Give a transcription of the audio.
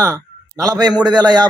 43,050.